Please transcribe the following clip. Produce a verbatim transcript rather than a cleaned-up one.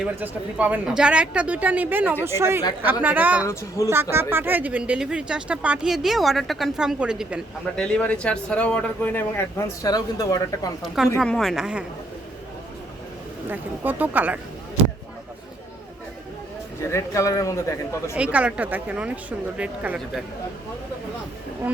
Delivery চার্জটা free পাবেন না। যারা একটা দুইটা নেবেন, অবশ্যই আপনারা টাকা পাঠিয়ে দিবেন, ডেলিভারি চার্জটা পাঠিয়ে দিয়ে অর্ডারটা কনফার্ম করে দিবেন। আমরা ডেলিভারি চার্জ ছাড়াও অর্ডার করি না এবং অ্যাডভান্স ছাড়াও কিন্তু অর্ডারটা কনফার্ম কনফার্ম হয় না। হ্যাঁ, দেখেন কত কালার। যে রেড কালারের মধ্যে দেখেন কত সুন্দর। এই কালারটা দেখেন, অনেক সুন্দর রেড কালার। দেখেন।